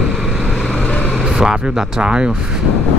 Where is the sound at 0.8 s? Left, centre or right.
Left.